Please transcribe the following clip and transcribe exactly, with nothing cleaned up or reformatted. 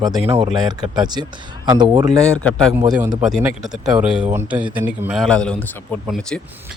பார்த்திங்கன்னா ஒரு லேயர் கட்டாச்சு. அந்த ஒரு லேயர் கட் ஆகும்போதே வந்து பார்த்திங்கன்னா கிட்டத்தட்ட ஒரு ஒன்றரை இன்ச்சு தண்ணிக்கு மேலே அதில் வந்து சப்போர்ட் பண்ணுச்சு.